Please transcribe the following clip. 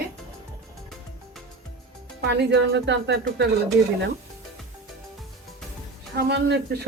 পানি জড়ানো চালতার টুকরাগুলো দিয়ে দিলাম। সামান্য একটু।